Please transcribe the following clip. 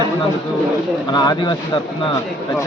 చేస్తున్నందుకు మన ఆదివాసీ తరఫున.